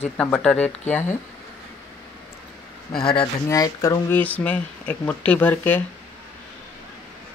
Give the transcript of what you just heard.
जितना butter add किया है। मैं हरा धनिया ऐड करूँगी इसमें एक मुट्ठी भर के।